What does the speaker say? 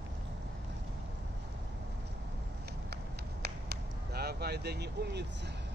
Давай, Дэнни, умница.